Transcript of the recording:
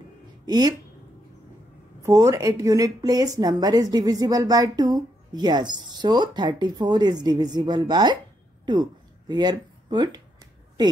If 4 at unit place number is divisible by 2, yes. So 34 is divisible by 2. Here put tick.